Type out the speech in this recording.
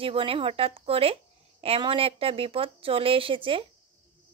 জীবনে হঠাৎ করে এমন একটা বিপদ চলে এসেছে।